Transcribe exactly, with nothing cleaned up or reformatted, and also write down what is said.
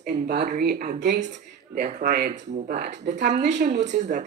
And battery against their client Mohbad. The termination notice that.